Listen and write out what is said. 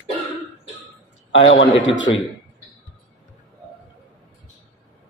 Ayah 183.